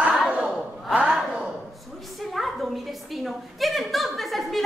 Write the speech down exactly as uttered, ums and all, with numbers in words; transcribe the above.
Hado, hado. Sois el hado mi destino. ¿Quién entonces es mi